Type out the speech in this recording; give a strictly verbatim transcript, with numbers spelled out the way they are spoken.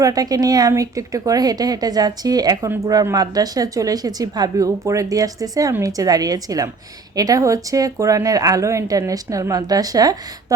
বুড়াটাকে নিয়ে আমি একটু একটু করে হেঁটে হেঁটে যাচ্ছি। এখন বুড়ার মাদ্রাসায় চলে এসেছি। ভাবি উপরে দিয়ে আসতেছে, আমি নিচে দাঁড়িয়েছিলাম। এটা হচ্ছে কোরআনের আলো ইন্টারন্যাশনাল মাদ্রাসা। তো।